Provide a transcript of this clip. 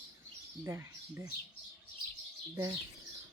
Де, де, де?